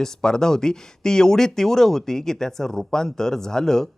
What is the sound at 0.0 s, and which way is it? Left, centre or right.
Speech, centre.